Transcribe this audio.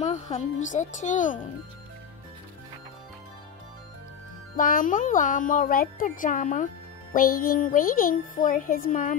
Hums a tune. Llama, llama, red pajama, waiting, waiting for his mama.